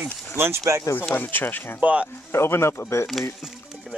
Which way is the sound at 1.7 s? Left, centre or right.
Right.